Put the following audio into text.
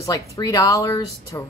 Like $3 to